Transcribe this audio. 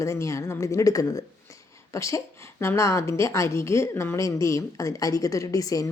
തന്നെയാണ് നമ്മൾ ഇതിനെടുക്കുന്നത്. പക്ഷേ നമ്മൾ അതിന്റെ അരിക് നമ്മൾ എന്ത് ചെയ്യും, അതിന്റെ അരികത്തൊരു ഡിസൈൻ.